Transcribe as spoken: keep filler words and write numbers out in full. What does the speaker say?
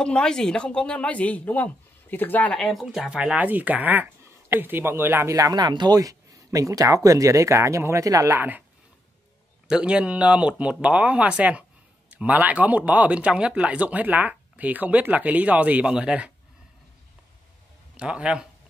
Không nói gì, nó không có nói gì, đúng không? Thì thực ra là em cũng chả phải là gì cả. Thì mọi người làm thì làm làm thôi, mình cũng chả có quyền gì ở đây cả. Nhưng mà hôm nay thấy là lạ này, tự nhiên một một bó hoa sen mà lại có một bó ở bên trong nhất lại rụng hết lá, thì không biết là cái lý do gì mọi người. Đây này, đó, thấy không?